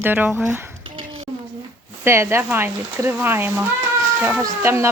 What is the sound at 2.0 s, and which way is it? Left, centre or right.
Speech, right.